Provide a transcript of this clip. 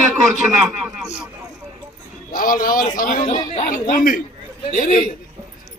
కోరుచున్నాం. రావాలి రావాలి, సమయం తక్కువ ఉంది.